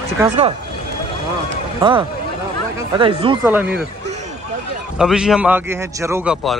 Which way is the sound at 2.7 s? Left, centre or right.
Centre.